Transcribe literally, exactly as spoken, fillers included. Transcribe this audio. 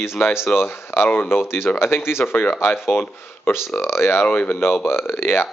These nice little, I don't know what these are. I think these are for your iPhone or, yeah, I don't even know, but yeah.